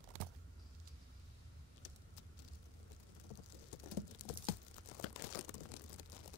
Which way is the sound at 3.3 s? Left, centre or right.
Left.